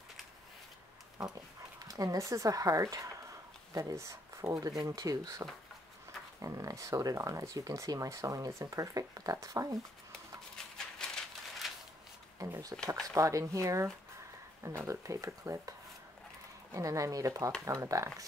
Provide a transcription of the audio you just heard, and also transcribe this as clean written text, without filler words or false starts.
Okay, and this is a heart that is folded in two, so, and I sewed it on. As you can see, my sewing isn't perfect, but that's fine. And there's a tuck spot in here, another paper clip, and then I made a pocket on the back.